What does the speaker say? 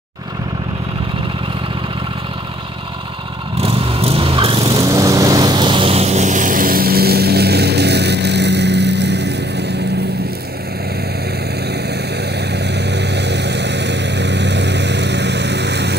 (no speech)